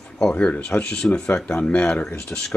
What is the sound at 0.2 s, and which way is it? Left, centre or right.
Speech, centre.